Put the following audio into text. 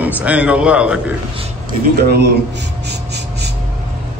I ain't gonna lie, like it do got a little.